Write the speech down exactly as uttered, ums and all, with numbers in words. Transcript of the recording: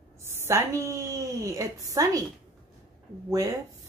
Sunny. It's sunny with